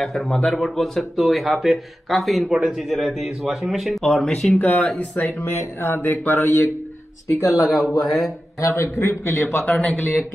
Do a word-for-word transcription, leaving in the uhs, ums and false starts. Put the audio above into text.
या फिर मदरबोर्ड बोल सकते हो। यहाँ पे काफी इंपॉर्टेंट चीजें रहती है इस वॉशिंग मशीन। और मशीन का इस साइड में देख पा रहे हो ये स्टिकर लगा हुआ है, यहाँ पे ग्रिप के लिए, पकड़ने के लिए।